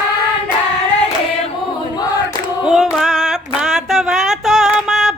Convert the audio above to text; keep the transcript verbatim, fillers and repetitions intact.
મંડળ એવું મોટું. ઓ વાત વાતોમાં.